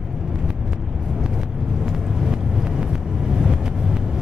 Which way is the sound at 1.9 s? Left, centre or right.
Centre.